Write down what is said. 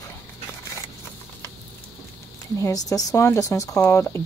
And here's this one. This one's called